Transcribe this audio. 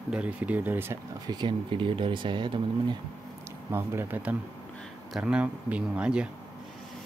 Dari video dari saya, bikin video dari saya teman-teman ya. Maaf belepetan karena bingung aja.